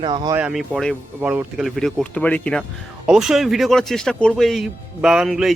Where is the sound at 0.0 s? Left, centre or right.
Centre.